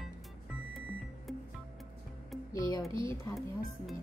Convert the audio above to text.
예열이 다 되었습니다.